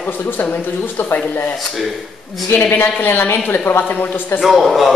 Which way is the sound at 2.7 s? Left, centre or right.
Left.